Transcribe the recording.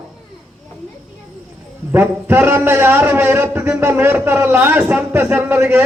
ಭಕ್ತರನ್ನ ಯಾರು ವೈರತ್ವದಿಂದ ನೋಡ್ತಾರಲ್ಲ, ಸಂತ ಶರಣರಿಗೆ.